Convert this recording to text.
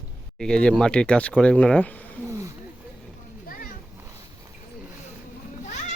এই যে মাটির কাজ করে ওনারা।